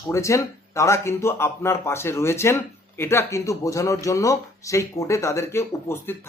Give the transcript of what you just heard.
করেছেন, তারা কিন্তু আপনার পাশে রয়েছেন, এটা কিন্তু বোঝানোর জন্য সেই কোর্টে তাদেরকে উপস্থিত।